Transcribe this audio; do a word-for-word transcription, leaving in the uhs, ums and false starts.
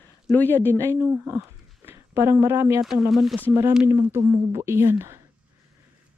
Luya din ay no. Ah, parang marami atang laman kasi marami namang tumubo. Iyan.